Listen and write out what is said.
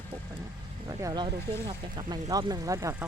ปลูกกันเนี่ยก็เดี๋ยวรอดูพี่ครับแกกลับมาอีกรอบหนึ่งแล้วเดี๋ยวเรา